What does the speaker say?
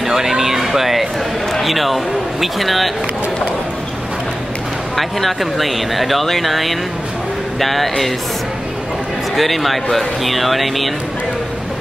Know what I mean? But, you know, I cannot complain. $1.09, that is, it's good in my book, you know what I mean?